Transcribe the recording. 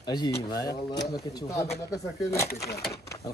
اجي معايا كما كتشوفوا. ناقصها كاين.